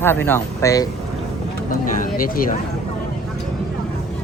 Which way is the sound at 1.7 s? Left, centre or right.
Left.